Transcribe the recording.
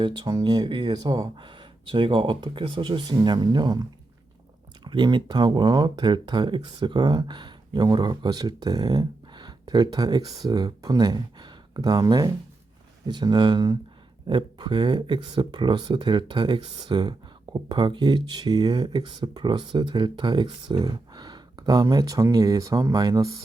정의에 의해서 저희가 어떻게 써줄 수 있냐면요. limit하고요. 델타 x가 0으로 가까워질 때 델타 x 분의 그 다음에 이제는 f의 x 플러스 델타 x 곱하기 g의 x 플러스 델타 x, 그 다음에 정의에 의해서 마이너스.